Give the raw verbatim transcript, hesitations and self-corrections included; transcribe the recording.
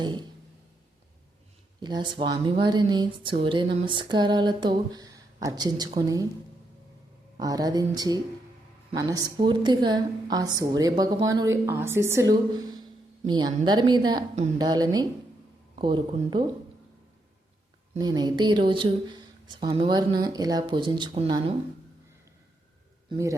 ఇలా స్వామివారిని సూర్య నమస్కారాలతో అర్చించుకొని ఆరాధించి మనస్ఫూర్తిగా ఆ సూర్యభగవానుడి ఆశీస్సులు మీ అందరి మీద ఉండాలని కోరుకుంటూ నేనైతే ఈరోజు స్వామివారిని ఇలా పూజించుకున్నాను. మీరు.